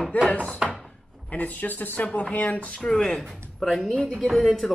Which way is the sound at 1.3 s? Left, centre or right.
Left.